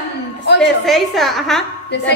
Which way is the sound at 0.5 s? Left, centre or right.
Left.